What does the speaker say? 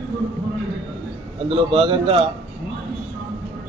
అందులో భాగంగా.